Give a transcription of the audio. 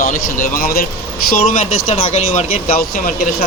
অনেক সুন্দর। এবং আমাদের শোরুম অ্যাড্রেসটা ঢাকা নিউ মার্কেট, গাউসিয়া মার্কেটের সাথে।